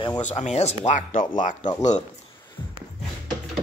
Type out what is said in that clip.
And was, I mean, it's locked up, locked up. Look.